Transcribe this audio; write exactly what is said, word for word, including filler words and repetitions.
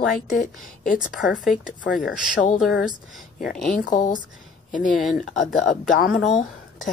Liked it. It's perfect for your shoulders, your ankles, and then uh, the abdominal to